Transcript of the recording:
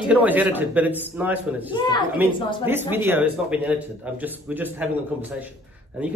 You can always edit it, but it's nice when it's just. I mean, Yeah, I think it's nice when it's this video has not been edited. We're just having a conversation, and you can.